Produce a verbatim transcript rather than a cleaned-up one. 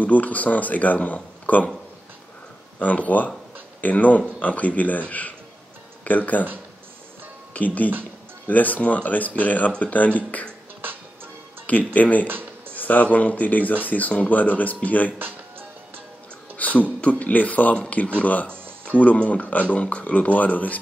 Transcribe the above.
D'autres sens également, comme un droit et non un privilège. Quelqu'un qui dit « Laisse-moi respirer un peu » indique qu'il émet sa volonté d'exercer son droit de respirer sous toutes les formes qu'il voudra. Tout le monde a donc le droit de respirer.